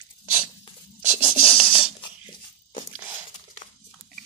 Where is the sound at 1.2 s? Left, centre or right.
Centre.